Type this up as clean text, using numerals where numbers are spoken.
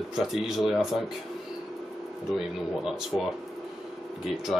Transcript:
Pretty easily, I think. I don't even know what that's for. Gate drive.